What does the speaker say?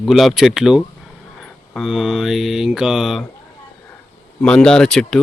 గులాబీ చెట్లు, ఇంకా మందార చెట్టు.